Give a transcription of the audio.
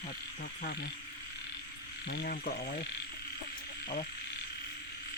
ครับข้ามนะ ไม้งามก็เอาไว้ เอาไหม